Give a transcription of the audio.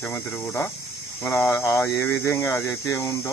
ముఖ్యమంత్రి కూడా మరి ఏ విధంగా అదైతే ఉందో.